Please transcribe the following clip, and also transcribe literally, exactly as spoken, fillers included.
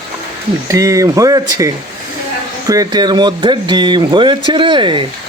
ডিম হয়েছে, পেটের মধ্যে ডিম হয়েছে রে।